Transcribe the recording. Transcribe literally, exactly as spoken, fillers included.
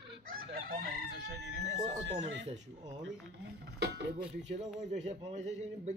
پا من اینجا شلیرین احساس پا من شو. آره. یه با تو چرا ما اینجا پا من شو.